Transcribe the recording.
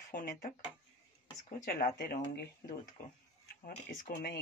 होने तक इसको चलाते रहूँगी दूध को। और इसको मैं